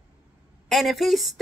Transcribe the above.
And if he